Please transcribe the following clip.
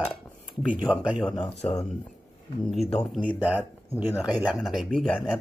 Videohan kayo, no? So, you don't need that. Hindi na kailangan ng kaibigan.